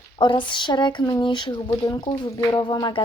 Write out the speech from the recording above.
Oraz szereg mniejszych budynków biurowo-magazynowych.